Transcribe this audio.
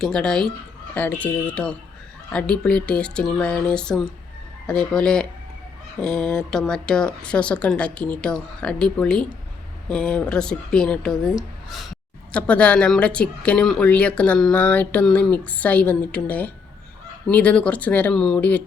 Chicken kadai add ചെയ്തത് കേട്ടോ. അടിപൊളി ടേസ്റ്റിന് മയോണൈസും അതേപോലെ ടൊമാറ്റോ സോസൊക്കെ ഉണ്ടാക്കിനി കേട്ടോ. അടിപൊളി റെസിപ്പിയാണ് കേട്ടോ ഇത്. അപ്പോൾ അതാ നമ്മുടെ ചിക്കനും ഉള്ളിയൊക്കെ നന്നായിട്ടൊന്ന് മിക്സായി വന്നിട്ടുണ്ടേ. ഇനി ഇതൊന്ന് കുറച്ച് നേരം മൂടി വെച്ച്.